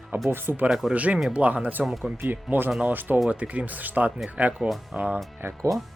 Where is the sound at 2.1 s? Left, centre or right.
Right.